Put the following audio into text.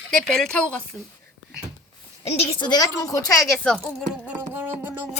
내 배를 타고 갔음. 안 되겠어. 내가 좀 고쳐야겠어. 우그루그루그루그루.